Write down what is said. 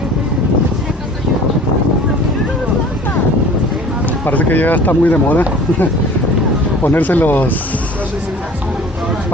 Parece que ya está muy de moda ponerse los